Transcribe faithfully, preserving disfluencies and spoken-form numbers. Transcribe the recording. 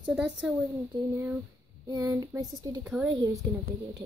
So that's how we're gonna do now. And my sister Dakota here is gonna videotape.